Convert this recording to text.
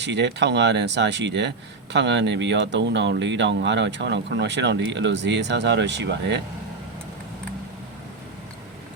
ရှိတယ်1500တန်စရှိတယ်1500နေပြီးတော့3000 4000 5000 6000 7000 8000ဒီအဲ့လိုဈေးအစားစားတော့ရှိပါတယ်။